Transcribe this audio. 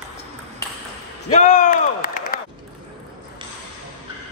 Yo!